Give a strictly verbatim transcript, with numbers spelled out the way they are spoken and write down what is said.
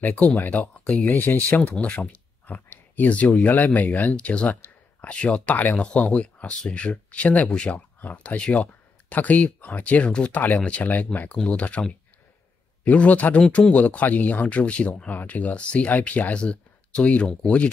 来购买到跟原先相同的商品啊。意思就是原来美元结算啊需要大量的换汇啊损失，现在不需要了啊，它需要它可以啊节省出大量的钱来买更多的商品。比如说，它从中国的跨境银行支付系统啊，这个 C I P S 作为一种国际。